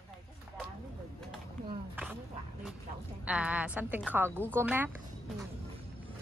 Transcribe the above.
Something called Google Map.